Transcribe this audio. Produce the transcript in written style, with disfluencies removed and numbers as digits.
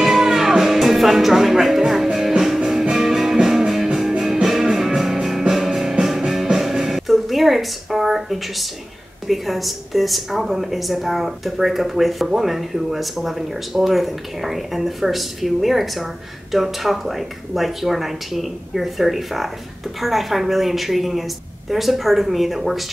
Some fun drumming right there. The lyrics are interesting because this album is about the breakup with a woman who was 11 years older than Carrie, and the first few lyrics are, "Don't talk like you're 19, you're 35. The part I find really intriguing is, there's a part of me that works